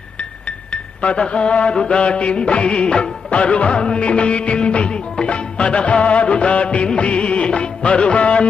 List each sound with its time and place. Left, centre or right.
0.2 s music: left
1.7 s mantra: centre
2.0 s music of bollywood: left